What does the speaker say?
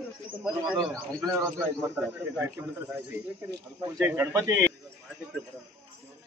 ಅದು ಕೊಂಕಣಿಯವ್ರ ಹತ್ರ ಇದು ಮಾಡ್ತಾರೆ. ಗಣಪತಿ.